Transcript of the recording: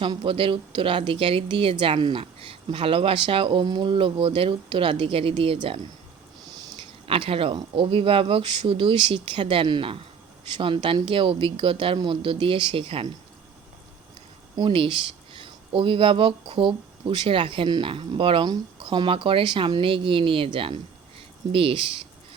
সম্পদের উত্তরাধিকারী দিয়ে যান না, ভালোবাসা ও মূল্যবোধের উত্তরাধিকারী দিয়ে যান। 18। অভিভাবক শুধুই শিক্ষা দেন না, সন্তানকে অভিজ্ঞতার মধ্য দিয়ে শেখান। 19। অভিভাবক ক্ষোভ পুষে রাখেন না, বরং ক্ষমা করে সামনে এগিয়ে নিয়ে যান। 20।